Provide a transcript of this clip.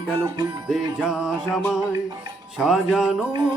কেন খুঁজতে যাস আমায় সাজানো।